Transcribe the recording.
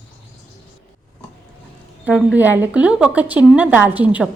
2 యాలకులు, ఒక చిన్న దాల్చిన చెక్క.